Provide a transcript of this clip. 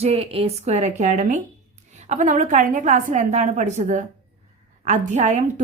A Square Academy. അപ്പോൾ നമ്മൾ കഴിഞ്ഞ ക്ലാസ്സിൽ എന്താണ് പഠിച്ചത്? അധ്യായം.